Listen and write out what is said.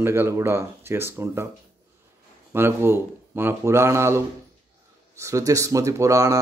పండుగలు కూడా చేసుకుంటాం. మనకు మన పురాణాలు, శృతి స్మృతి పురాణ.